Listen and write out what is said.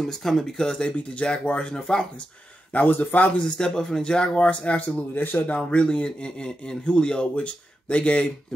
Is coming because they beat the Jaguars and the Falcons. Now, was the Falcons a step up from the Jaguars? Absolutely. They shut down Ridley and Julio, which they gave the